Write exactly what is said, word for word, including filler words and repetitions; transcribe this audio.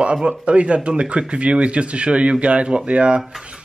But I've, the reason I've done the quick review is just to show you guys what they are.